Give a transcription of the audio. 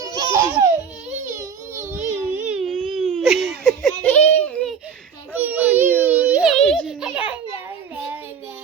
Nasıl oynuyor yavrucuğum?